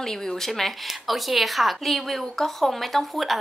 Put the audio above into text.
รีวิวใช่ไหมโอเคค่ะรีวิวก็คงไม่ต้องพูดอะไร